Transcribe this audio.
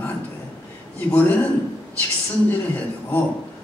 안 돼. 이번에는 직선제로 해야 되고.